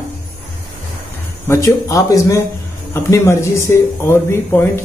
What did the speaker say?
बच्चों, आप इसमें अपनी मर्जी से और भी पॉइंट।